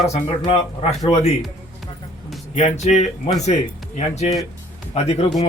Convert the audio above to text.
संघटना राष्ट्रवादी यांचे मनसे यांचे अधिकृत.